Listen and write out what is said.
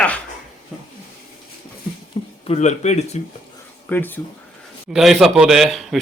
പിള്ളേർ പേടിച്ചു പേടിച്ചു ഗൈസ്. അപ്പോൾ അതെ.